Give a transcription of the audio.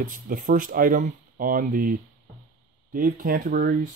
It's the first item on the Dave Canterbury's